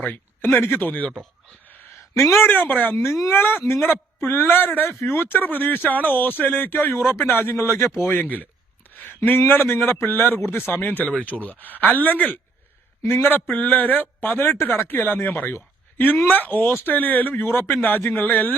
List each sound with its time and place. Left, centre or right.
0.0 s speech: left
2.4 s speech: left
8.0 s speech: left
9.0 s a sound: left
9.5 s speech: left
13.1 s speech: left